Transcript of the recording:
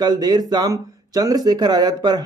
कल देर शाम चंद्रशेखर आजाद पर।